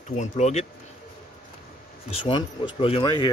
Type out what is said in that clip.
To unplug it. This one was plugged in right here.